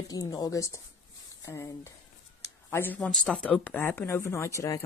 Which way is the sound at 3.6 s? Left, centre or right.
Left.